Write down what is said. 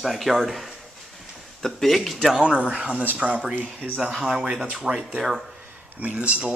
Backyard. The big downer on this property is that highway that's right there. I mean, this is the